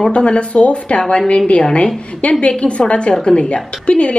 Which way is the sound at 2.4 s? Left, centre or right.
Left.